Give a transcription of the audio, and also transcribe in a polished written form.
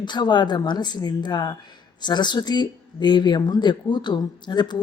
ಶುದ್ಧವಾದ ಮನಸ್ಸಿನಿಂದ ಸರಸ್ವತಿ ದೇವಿಯ ಮುಂದೆ ಕೂತು, ಅಂದರೆ.